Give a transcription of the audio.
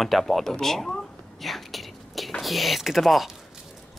Want that ball, don't you? Yeah, get it, get it. Yes, get the ball.